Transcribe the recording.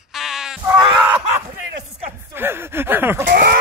Ah, nee, das ist ganz dumm.